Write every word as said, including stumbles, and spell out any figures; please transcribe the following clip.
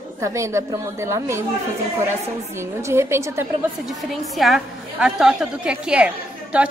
Tá vendo? É pra modelar mesmo, fazer um coraçãozinho. De repente, até pra você diferenciar a torta do que é que é.